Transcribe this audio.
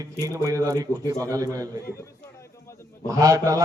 3 महिने झाली कुस्ती बघायला मिळाली नाही कुठं. महाराष्ट्राला.